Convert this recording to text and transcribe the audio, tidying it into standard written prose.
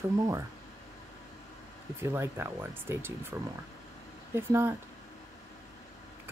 For more. If you like that one, stay tuned for more. If not,